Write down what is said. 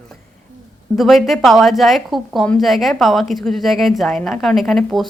দুবাইতে পাওয়া যায় খুব কম জায়গায় পাওয়া, কিছু কিছু জায়গায় যায় না, কারণ এখানে পোস্ট।